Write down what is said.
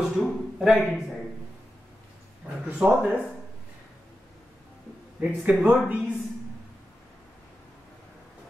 To right hand side. Now to solve this, let's convert these.